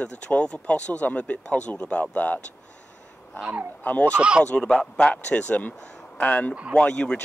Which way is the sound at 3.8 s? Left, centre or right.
Left.